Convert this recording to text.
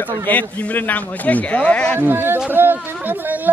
ए तिम्रो नाम हो के?